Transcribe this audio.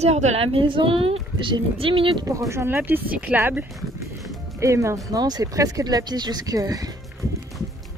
Heures de la maison, j'ai mis 10 minutes pour rejoindre la piste cyclable. Et maintenant, c'est presque de la piste jusque.